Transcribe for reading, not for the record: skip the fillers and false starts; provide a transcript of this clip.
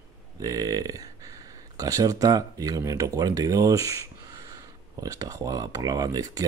De Caserta. Y en el minuto 42, con esta jugada por la banda izquierda.